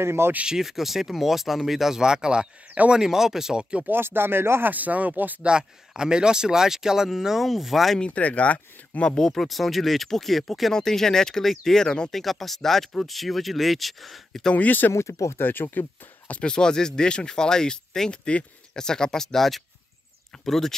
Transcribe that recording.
Animal de chifre que eu sempre mostro lá no meio das vacas lá. É um animal, pessoal, que eu posso dar a melhor ração, eu posso dar a melhor silagem, que ela não vai me entregar uma boa produção de leite. Por quê? Porque não tem genética leiteira, não tem capacidade produtiva de leite. Então isso é muito importante. O que as pessoas às vezes deixam de falar é isso. Tem que ter essa capacidade produtiva.